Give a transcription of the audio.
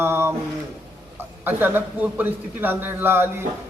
अचानक पूर परिस्थिती नांदेडला आली.